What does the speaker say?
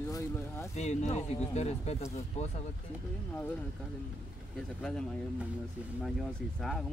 Y lo dejaste. Sí, no dice que usted respeta a su esposa, pues. Sí, pero yo no hago esa clase mayor, mañosizada.